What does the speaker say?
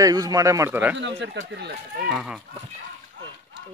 Use ಮಾಡೇ ಮಾಡ್ತಾರೆ. ನಮ್ಮ ಸೈಡ್ ಕಟ್ತಿರಲಿಲ್ಲ ಸರ್. ಹಾಂ ಹಾಂ.